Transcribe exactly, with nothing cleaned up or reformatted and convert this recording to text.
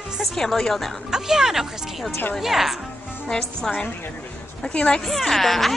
Chris Campbell, you'll know. Oh yeah, I know Chris Campbell. You'll totally know. Yeah. There's Lauren looking like ski Yeah, bunny.